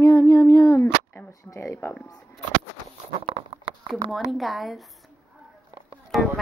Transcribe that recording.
Yum, yum, yum. And watching Daily Bumps. Good morning, guys.